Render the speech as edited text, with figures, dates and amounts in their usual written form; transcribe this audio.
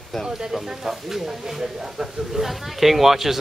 King watches.